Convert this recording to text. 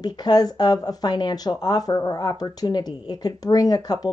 because of a financial offer or opportunity. It could bring a couple